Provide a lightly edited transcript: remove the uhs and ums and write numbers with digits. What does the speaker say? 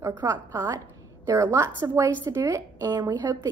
or crock pot. There are lots of ways to do it, and we hope that